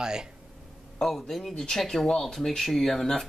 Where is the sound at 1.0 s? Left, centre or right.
Centre.